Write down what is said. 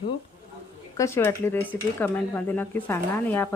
कशी वाटली रेसिपी कमेंटमध्ये नक्की सांगा आणि या.